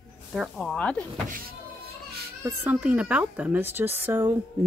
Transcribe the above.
They're odd, but something about them is just so